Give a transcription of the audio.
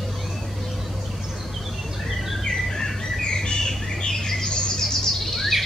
(no speech)